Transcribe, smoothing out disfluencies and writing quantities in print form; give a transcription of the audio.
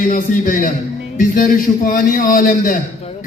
Nasip eyle. Bizleri şu fani alemde.